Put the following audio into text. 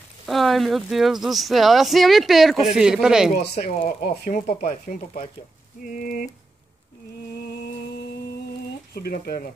Ai, meu Deus do céu. Assim eu me perco, filho. Peraí. Negócio. Ó, filma o papai aqui, ó. Subir na perna.